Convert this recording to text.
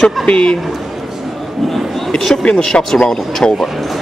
It should be in the shops around October.